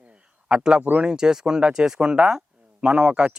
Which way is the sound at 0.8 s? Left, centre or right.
Right.